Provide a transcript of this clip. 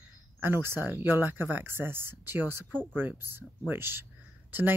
And also your lack of access to your support groups, which, to name